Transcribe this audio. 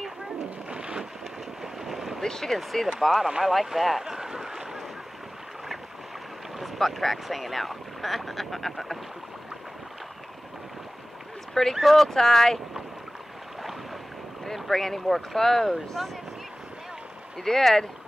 At least you can see the bottom. I like that. This butt crack's hanging out. It's pretty cool, Ty. I didn't bring any more clothes. You did.